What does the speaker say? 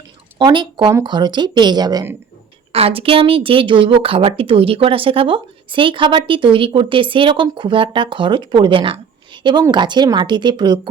অনেক কম খরচেই পেয়ে যাবেন। আজকে আমি যে জৈব খাবারটি তৈরি করা শেখাবো, সেই খাবারটি তৈরি করতে সেরকম খুব একটা খরচ পড়বে না এবং গাছের মাটিতে প্রয়োগ।